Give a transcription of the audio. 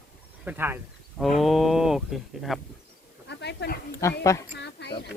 เพิ่นถ่าย โอเคครับ เอาไปเพิ่น อ่ะไป หาไผน่ะ